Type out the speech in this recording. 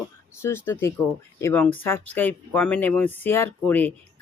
সুস্থ থেকো এবং সাবস্ক্রাইব, কমেন্ট এবং শেয়ার করে।